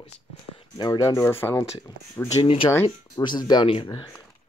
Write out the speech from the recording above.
Now we're down to our final two. Virginia Giant versus Bounty Hunter.